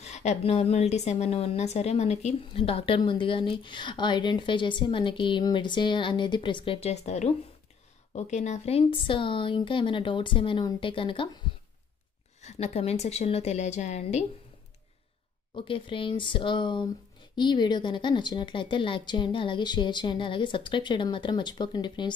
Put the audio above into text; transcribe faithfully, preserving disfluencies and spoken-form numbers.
Abnormalities ఏమైనా ఉన్నా సరే మనకి డాక్టర్ ముందుగానే ఐడెంటిఫై చేసి మనకి మెడిసిన్ అనేది ప్రిస్క్రైబ్ చేస్తారు. ఓకేనా ఫ్రెండ్స్, ఇంకా ఏమైనా డౌట్స్ ఏమైనా ఉంటే కనుక నా కమెంట్ సెక్షన్లో తెలియజేయండి. ఓకే ఫ్రెండ్స్, ఈ వీడియో కనుక నచ్చినట్లయితే లైక్ చేయండి, అలాగే షేర్ చేయండి, అలాగే సబ్స్క్రైబ్ చేయడం మాత్రం మర్చిపోకండి ఫ్రెండ్స్.